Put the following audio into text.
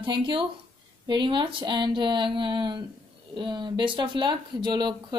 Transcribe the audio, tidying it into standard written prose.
Thank you very much and best of luck. जो लोग